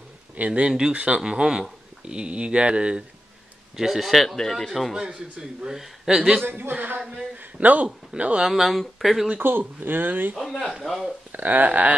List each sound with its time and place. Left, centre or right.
0.5 s speech: right
0.9 s speech: right
1.2 s speech: centre
3.7 s speech: centre
4.9 s speech: centre
6.4 s speech: right
7.5 s speech: right
8.5 s speech: centre
9.4 s speech: right
10.3 s speech: centre
11.3 s speech: right